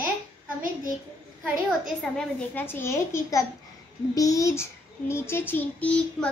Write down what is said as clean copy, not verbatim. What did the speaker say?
हमें खड़े होते समय हमें देखना चाहिए कि कब बीज, नीचे चींटी।